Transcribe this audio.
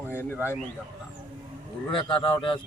అవన్నీ రాయమని చెప్తా. ఊరినే కటౌట్.